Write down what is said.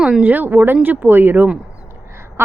உடைஞ்சு போயிரும்.